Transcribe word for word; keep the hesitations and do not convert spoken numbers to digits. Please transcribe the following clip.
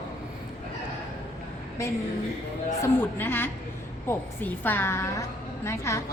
เป็นสมุดนะคะ ปกสีฟ้านะคะ